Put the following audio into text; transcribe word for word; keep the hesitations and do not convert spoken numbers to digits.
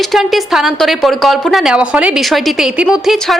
প্রতিষ্ঠানটি স্থানান্তরের পরিকল্পনা নেওয়া হলে বিষয়টিতে ইতিমধ্যেই ছাড়।